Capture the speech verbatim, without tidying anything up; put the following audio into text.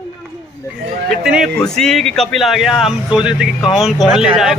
इतनी खुशी कि कपिल आ गया। हम सोच रहे थे कि कौन कौन ले जाएगा।